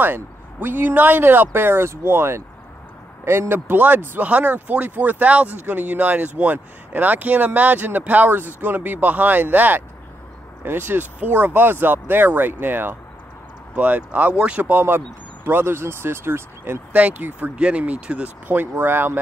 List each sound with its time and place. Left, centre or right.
0.0 s speech: right
16.9 s speech: centre